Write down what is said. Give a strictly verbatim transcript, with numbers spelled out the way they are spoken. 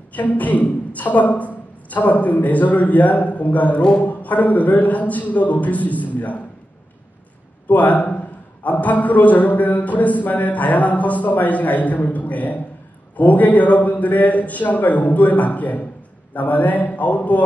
캠핑, 차박, 차박 등 레저를 위한 공간으로 활용도를 한층 더 높일 수 있습니다. 또한 안파크로 적용되는 토레스만의 다양한 커스터마이징 아이템을 통해 고객 여러분들의 취향과 용도에 맞게 나만의 아웃도어